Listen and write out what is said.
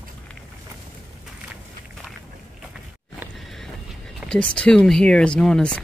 This tomb here is known as